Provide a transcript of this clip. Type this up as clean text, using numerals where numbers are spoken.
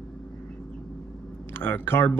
Cardboard.